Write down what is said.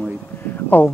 Oh.